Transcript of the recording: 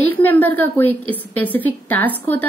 एक मेंबर का कोई एक स्पेसिफिक टास्क होता।